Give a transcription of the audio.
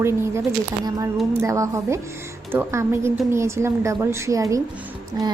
নিয়ে যাবে, যেখানে আমার রুম দেওয়া হবে। তো আমি কিন্তু নিয়েছিলাম ডাবল শেয়ারিং।